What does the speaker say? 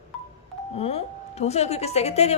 응? 동생을 그렇게 세게 때리면.